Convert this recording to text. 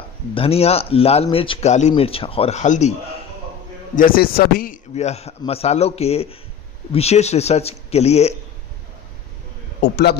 धनिया, लाल मिर्च, काली मिर्च और हल्दी जैसे सभी मसालों के विशेष रिसर्च के लिए उपलब्ध।